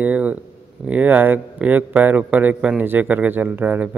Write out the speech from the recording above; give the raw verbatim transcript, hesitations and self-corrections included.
ये एक पैर ऊपर एक पैर नीचे करके चल रहा है।